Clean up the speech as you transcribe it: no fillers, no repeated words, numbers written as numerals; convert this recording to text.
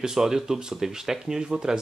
Pessoal do YouTube, sou David Tech News, vou trazer.